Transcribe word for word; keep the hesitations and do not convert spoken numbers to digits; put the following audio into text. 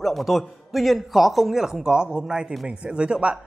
Động mà thôi. Tuy nhiên khó không nghĩa là không có, và hôm nay thì mình sẽ giới thiệu bạn.